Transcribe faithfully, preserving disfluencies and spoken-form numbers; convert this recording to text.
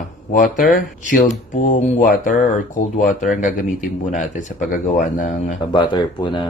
Water, chilled pong water or cold water ang gagamitin po natin sa paggagawa ng butter po na.